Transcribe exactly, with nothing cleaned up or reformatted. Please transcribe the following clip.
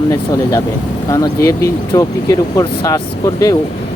চলে যাবে, কারণ যে টপিকের উপর সার্চ করবে।